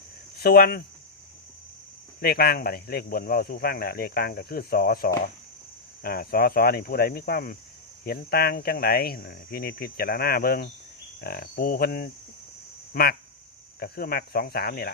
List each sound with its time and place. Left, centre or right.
0.3 s speech: left
2.2 s speech: left